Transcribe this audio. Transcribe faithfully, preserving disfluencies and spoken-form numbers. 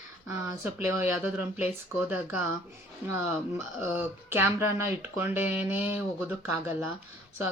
So play ಯಾವುದಾದ್ರೂ ಒಂದು ಪ್ಲೇಸ್ಗೆ ಹೋದಾಗ ಕ್ಯಾಮ್ರಾನ ಇಟ್ಕೊಂಡೇ ಹೋಗೋದಕ್ಕಾಗಲ್ಲ. ಸೊ.